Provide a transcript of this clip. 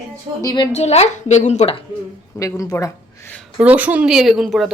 ডিমের ঝোল আর বেগুন পোড়া, বেগুন পোড়া, রসুন দিয়ে বেগুন পোড়া।